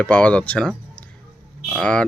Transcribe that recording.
পাওয়া যাচ্ছে না। আর।